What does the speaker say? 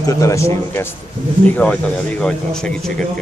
Kötelességünk ezt végrehajtani, a végrehajtónak segítséget kell.